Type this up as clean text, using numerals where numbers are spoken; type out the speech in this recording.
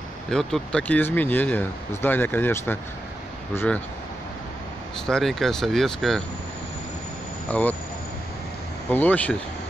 И вот тут такие изменения. Здание, конечно, уже старенькое, советское. А вот площадь.